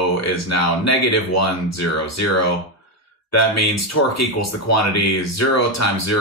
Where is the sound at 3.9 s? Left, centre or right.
Left.